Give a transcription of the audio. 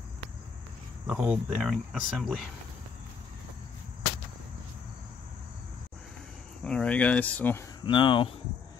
The whole bearing assembly. Alright guys, so now